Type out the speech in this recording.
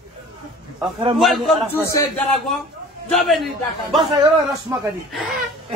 A kɛra Welcome to say Dragon. Jɔn bɛ nin da kan? Basa yɔrɔ yɛrɛ suma ka di.